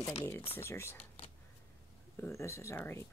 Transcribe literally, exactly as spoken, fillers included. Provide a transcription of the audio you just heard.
I needed scissors. Ooh, this is already